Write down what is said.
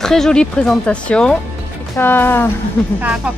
Très jolie présentation. ค่ะ ค่ะขอบ